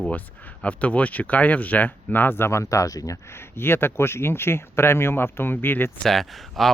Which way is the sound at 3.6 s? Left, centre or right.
Left.